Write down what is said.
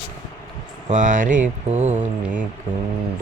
పారిపోనీకుండు.